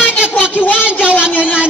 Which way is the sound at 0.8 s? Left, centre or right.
Right.